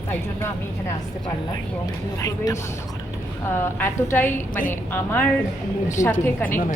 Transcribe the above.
তাই জন্য আমি এখানে আসতে পারলাম। এবং গৃহপ্রবেশ এতটাই মানে আমার সাথে কানেক্ট।